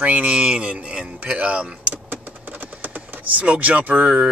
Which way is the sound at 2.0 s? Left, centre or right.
Right.